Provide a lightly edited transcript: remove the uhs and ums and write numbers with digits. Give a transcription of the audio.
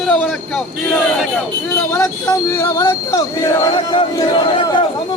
வீர வணக்கம், வீர வணக்கம், வீர வணக்கம், வீர வணக்கம், வீர வணக்கம், வீர வணக்கம்.